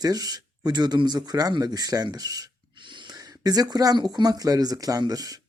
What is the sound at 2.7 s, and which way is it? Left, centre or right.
Gasp, right.